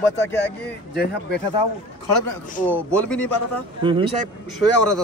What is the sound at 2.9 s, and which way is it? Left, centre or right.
Speech, centre.